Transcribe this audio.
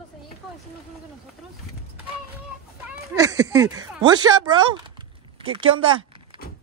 Hijo, ese no es uno de nosotros. What's up, bro? ¿Qué onda?